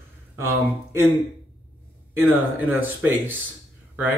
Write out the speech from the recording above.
In a space, right?